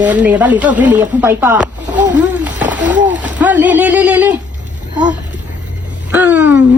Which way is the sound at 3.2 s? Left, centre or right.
Centre.